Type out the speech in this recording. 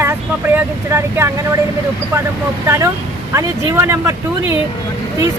ఆస్మా ప్రయోగించడానికి అంగన్వాడీల మీద ఉక్కుపాదం మోపుతాను అని జీవో నెంబర్ 2ని.